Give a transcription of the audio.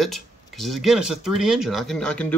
Because again, it's a 3D engine. I can do